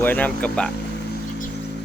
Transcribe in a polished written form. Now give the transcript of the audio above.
วยน้ำกระบะ